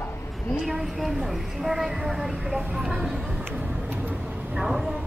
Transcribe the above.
黄色い線の内側にお乗りください。青山。